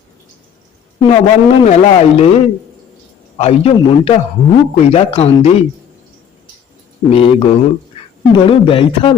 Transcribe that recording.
নবান্ন মেলা আইলে আইজ মনটা হু হু কইরা কান্দে। মেয়ে গো, বড় ব্যথা।